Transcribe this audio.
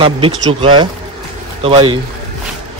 बिक चुका है। तो भाई।